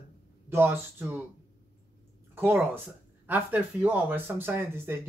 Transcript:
does to corals. After a few hours, some scientists, they